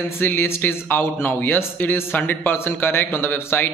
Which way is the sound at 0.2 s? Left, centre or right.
Left.